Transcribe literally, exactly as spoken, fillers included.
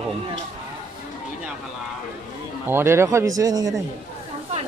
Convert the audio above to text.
ผม อ๋อเดี๋ยวเดี๋ยวค่อยไปซื้อนี่ก็ได้